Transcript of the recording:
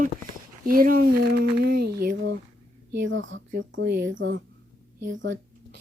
얘랑 얘랑 하면 얘가 같겠고 얘가.